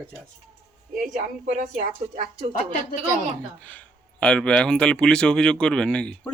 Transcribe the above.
এই যে আমি পরে আছি এত এক চৌচো। আর এখন তাহলে পুলিশে অভিযোগ করবেন নাকি?